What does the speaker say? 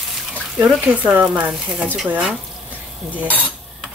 요렇게 해서만 해가지고요. 이제.